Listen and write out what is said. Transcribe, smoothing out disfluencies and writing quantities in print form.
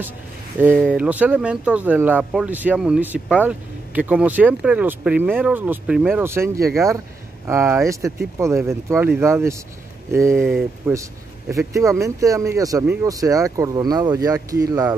Los elementos de la policía municipal, que como siempre los primeros en llegar a este tipo de eventualidades. Pues efectivamente, amigas, amigos, se ha acordonado ya aquí la